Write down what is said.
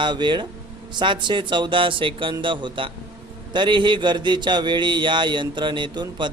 वेळ 714 सेकंद होता. तरीही गर्दीच्या वेळी या यंत्रणेतून.